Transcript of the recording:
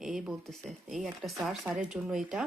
এই বলতেছে, এই একটা স্যারের জন্য এটা।